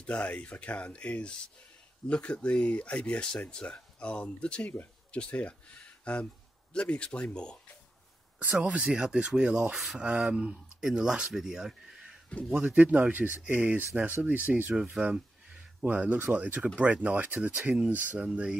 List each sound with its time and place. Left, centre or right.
0.0 s speech: left
8.7 s speech: centre
12.3 s speech: left
12.6 s speech: right
15.0 s speech: right
18.2 s speech: right